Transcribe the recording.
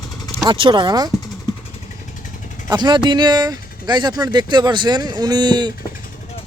800 টাকা না? আপনারা দিনে গাইস আপনারা দেখতে পারছেন উনি।